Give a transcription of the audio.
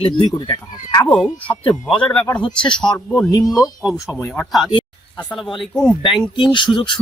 2 কোটি টাকা হবে। এবং সবচেয়ে মজার ব্যাপার হচ্ছে সর্বনিম্ন কম সময়ে, অর্থাৎ আসসালামু আলাইকুম, ব্যাংকিং সুযোগ।